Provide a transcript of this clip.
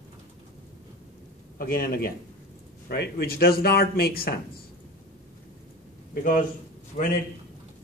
Again and again, right? Which does not make sense, because when it